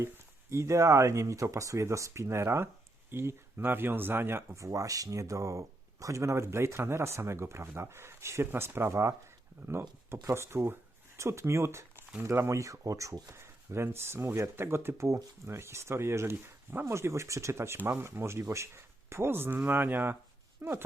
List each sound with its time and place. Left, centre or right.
0.5 s speech: right
4.5 s speech: right
9.6 s speech: right